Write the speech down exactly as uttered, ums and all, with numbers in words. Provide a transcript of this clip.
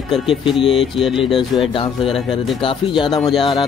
करके फिर ये चीयर लीडर्स जो है डांस वगैरह कर रहे थे, काफ़ी ज़्यादा मज़ा आ रहा।